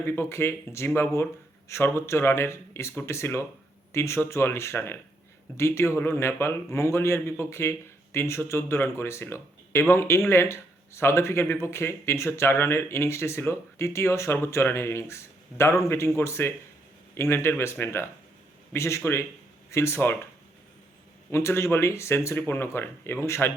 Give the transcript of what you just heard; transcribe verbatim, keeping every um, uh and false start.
বিপক্ষে জিম্বাবুয়ের সর্বোচ্চ রানের স্কোরটি ছিল তিনশো চুয়াল্লিশ রানের। দ্বিতীয় হলো নেপাল, মঙ্গোলিয়ার বিপক্ষে তিনশো চোদ্দো রান করেছিল এবং ইংল্যান্ড সাউথ আফ্রিকার বিপক্ষে তিনশো চার রানের ইনিংসটি ছিল তৃতীয় সর্বোচ্চ রানের ইনিংস। দারুণ ব্যাটিং করছে ইংল্যান্ডের ব্যাটসম্যানরা, বিশেষ করে ফিল সল্ট উনচল্লিশ বলেই সেঞ্চুরি পূর্ণ করেন এবং ষাট।